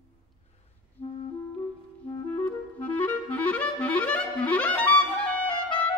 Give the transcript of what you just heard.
(no speech)